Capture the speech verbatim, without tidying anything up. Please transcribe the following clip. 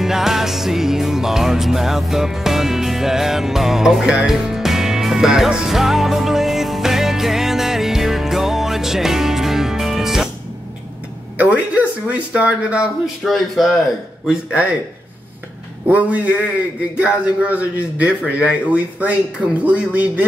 I see a largemouth up under that log. Okay. Facts. You're probably thinking that you're gonna change me. We just, we started off with straight facts. We, hey, well, we, hey, guys and girls are just different. Like, we think completely different.